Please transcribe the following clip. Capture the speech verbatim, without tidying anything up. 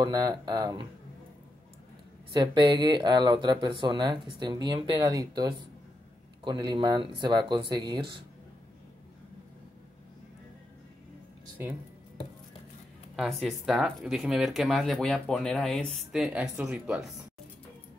Um, se pegue a la otra persona, que estén bien pegaditos. Con el imán se va a conseguir. ¿Sí? Así está. Déjenme ver qué más le voy a poner a este, a estos rituales.